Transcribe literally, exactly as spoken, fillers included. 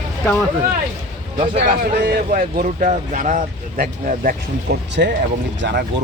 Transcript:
কাম আছে। দর্শক, আসলে গরুটা যারা দেখ- দেখশন করছে এবং যারা গরু।